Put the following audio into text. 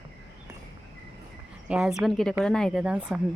என் husband கிட்ட கூட நான் இதை தான் சொன்னேன்.